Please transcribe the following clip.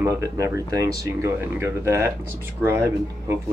Of it and everything, so you can go ahead and go to that and subscribe, and hopefully.